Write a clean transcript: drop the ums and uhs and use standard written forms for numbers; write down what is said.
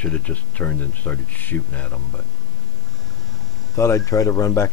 Should have just turned and started shooting at them, but thought I'd try to run back.